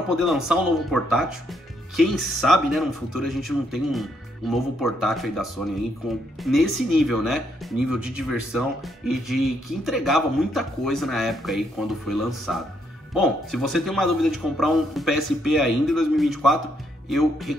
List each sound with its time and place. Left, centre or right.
0.1 s speech: centre